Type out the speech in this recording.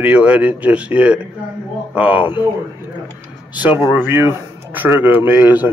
Video edit just yet. Simple review, trigger amazing.